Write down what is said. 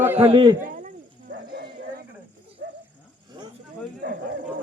खाली.